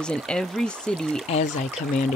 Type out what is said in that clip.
In every city as I commanded.